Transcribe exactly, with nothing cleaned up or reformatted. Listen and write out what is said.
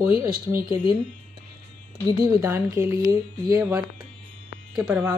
अष्टमी के दिन विधि विधान के लिए ये व्रत के प्रभाव।